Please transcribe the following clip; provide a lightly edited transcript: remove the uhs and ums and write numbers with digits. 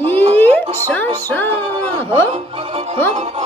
Шаша, хоп, хоп.